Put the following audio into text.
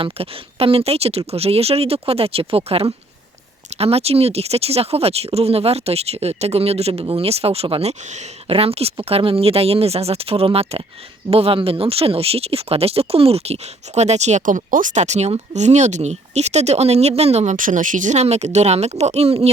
Ramkę. Pamiętajcie tylko, że jeżeli dokładacie pokarm, a macie miód i chcecie zachować równowartość tego miodu, żeby był niesfałszowany, ramki z pokarmem nie dajemy za zatworomatę, bo Wam będą przenosić i wkładać do komórki. Wkładacie jaką ostatnią w miodni i wtedy one nie będą Wam przenosić z ramek do ramek, bo im nie